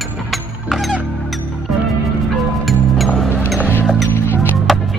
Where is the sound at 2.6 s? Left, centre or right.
Centre.